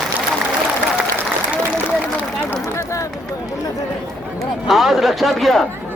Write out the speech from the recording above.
आज लक्षात घ्या.